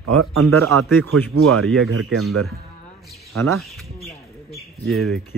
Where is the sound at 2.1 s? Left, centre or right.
Centre.